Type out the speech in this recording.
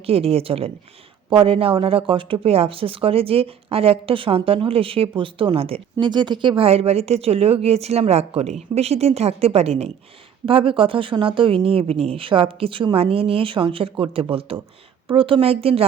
এড়িয়ে চলেন। পরে না ওনারা কষ্ট পেয়ে আফসোস করে যে আর একটা সন্তান হলে সে পুষত ওনাদের। নিজে থেকে ভাইয়ের বাড়িতে চলেও গিয়েছিলাম রাগ করে, বেশি দিন থাকতে পারি নাই। ভাবি কথা শোনাতো ইনিয়ে বিনিয়ে, সব কিছু মানিয়ে নিয়ে সংসার করতে বলতো। প্রথম একদিন।